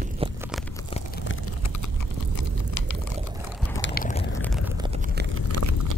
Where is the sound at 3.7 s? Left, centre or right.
Left.